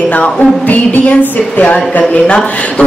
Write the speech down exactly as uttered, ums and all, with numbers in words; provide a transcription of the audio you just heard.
लेना, ओबीडियंस इख्तियार कर लेना। तो।